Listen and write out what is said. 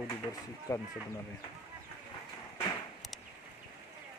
Dibersihkan sebenarnya.